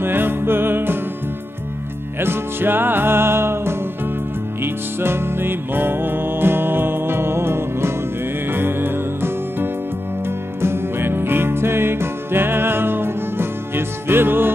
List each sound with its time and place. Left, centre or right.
0.0 s music: right
2.1 s music: right